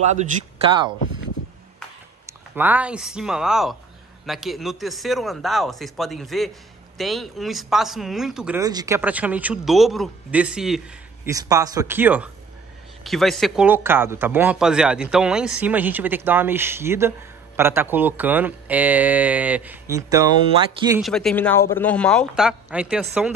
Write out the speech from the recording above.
Lado de cá, ó. Lá em cima, lá, ó, no terceiro andar, ó, vocês podem ver, tem um espaço muito grande que é praticamente o dobro desse espaço aqui, ó, que vai ser colocado, tá bom, rapaziada? Então lá em cima a gente vai ter que dar uma mexida para tá colocando. Então aqui a gente vai terminar a obra normal, tá? A intenção